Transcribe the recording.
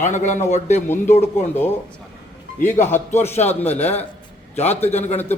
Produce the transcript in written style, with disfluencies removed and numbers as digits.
ಕಾರಣಗಳನ್ನು ಒಡ್ಡಿ ಮುಂದೂಡಿಕೊಂಡು ಈಗ 10 ವರ್ಷ ಆದಮೇಲೆ ಜಾತಿ ಜನಗಣತಿ.